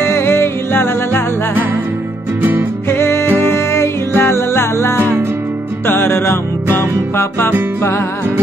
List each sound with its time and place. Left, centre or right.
0.1 s music: left
2.9 s music: left